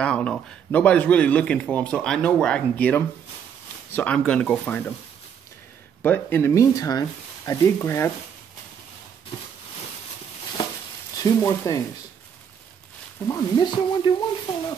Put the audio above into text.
I don't know. Nobody's really looking for them, so I know where I can get them. So I'm going to go find them. But in the meantime, I did grab two more things. Am I missing one? Did one fall out?